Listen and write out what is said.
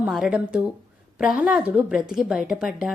మారడంతో ప్రహ్లాదుడు బ్రతికి బయటపడ్డాడు.